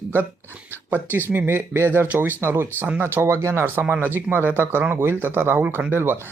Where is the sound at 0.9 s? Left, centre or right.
Right.